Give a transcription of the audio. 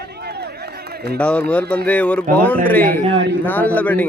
ரெண்டாவது முதல் பந்து ஒரு பவுண்டரி. நல்ல பேட்டிங்.